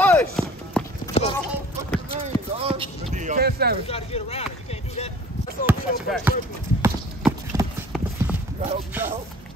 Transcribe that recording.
Push. You got a whole fucking lane, dog. 10-7. You gotta get around it. You can't do that. That's all. Watch your back. You got help, you got help.